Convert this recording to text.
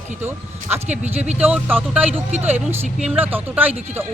দুঃখিত, আজকে বিজেপিতেও ততটাই দুঃখিত এবং সিপিএমরা ততটাই দুঃখিত।